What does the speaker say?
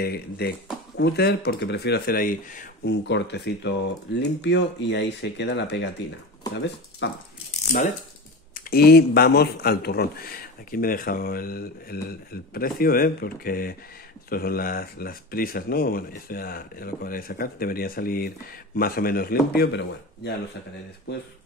De cúter, porque prefiero hacer ahí un cortecito limpio y ahí se queda la pegatina, ¿sabes? Vamos, ¿vale? Y vamos al turrón. Aquí me he dejado el precio, ¿eh? Porque estas son las prisas, ¿no? Bueno, esto ya lo acabaré de sacar. Debería salir más o menos limpio, pero bueno, ya lo sacaré después.